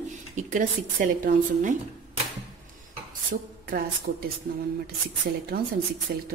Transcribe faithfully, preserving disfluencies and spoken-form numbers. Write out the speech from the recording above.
ఇక్కడ six electrons ఉన్నాయి. So cross కొట్టేస్తున్నాం అనమాట. Six electrons and six electrons.